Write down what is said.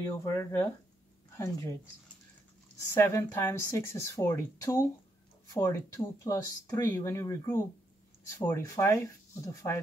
Over the hundreds. 7 times 6 is 42. 42 plus 3, when you regroup, is 45. Put the 5.